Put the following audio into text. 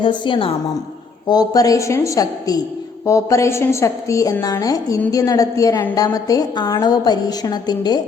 രഹസ്യനാമം operation ശക്തി. Operation ശക്തി എന്നാണ് India നടത്തിയ രണ്ടാമത്തെ ആണവ പരീക്ഷണത്തിന്റെ